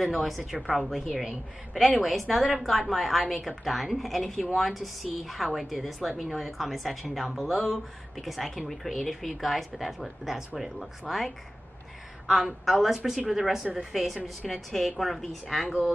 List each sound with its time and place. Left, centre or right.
0.1 s a woman's voice: centre